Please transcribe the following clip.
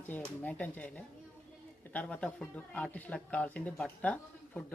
Maintain చేయాలి. తర్వాత food, ఆర్టిస్టులకు కావాల్సింది బట్ట, ఫుడ్.